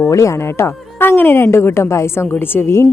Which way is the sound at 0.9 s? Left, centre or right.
Left.